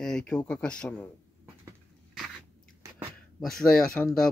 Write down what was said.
強化カスタム。増田屋サンダー。